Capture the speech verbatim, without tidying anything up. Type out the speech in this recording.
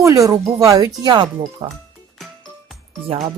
Кольору бувають яблука? Яблука.